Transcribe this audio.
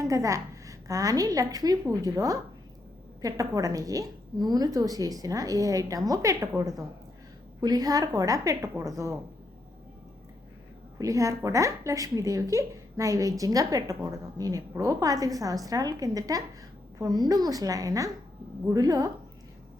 కదా. కానీ లక్ష్మీ పూజలో పెట్టకూడనివి నూనెతో చేసిన ఏ ఐటము పెట్టకూడదు. పులిహార కూడా పెట్టకూడదు. పులిహార కూడా లక్ష్మీదేవికి నైవేద్యంగా పెట్టకూడదు. నేను ఎప్పుడో 25 సంవత్సరాల కిందట పండు ముసలాయన గుడిలో.